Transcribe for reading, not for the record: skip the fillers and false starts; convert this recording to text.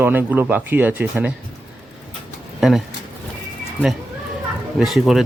অনেকগুলো পাখি আছে এখানে। নে নে, বেশি করে।